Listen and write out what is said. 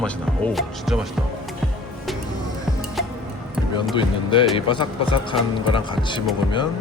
맛이 나. 오, 진짜 맛있다. 면도 있는데 이 바삭바삭한 거랑 같이 먹으면.